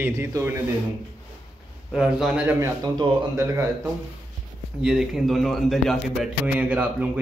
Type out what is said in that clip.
थी तो इन्हें दे दूँ। रोज़ाना जब मैं आता हूँ तो अंदर लगा देता हूँ। ये देखें दोनों अंदर जाके बैठे हुए हैं। अगर आप लोगों को।